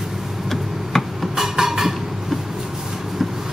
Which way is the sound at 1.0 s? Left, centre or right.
Centre.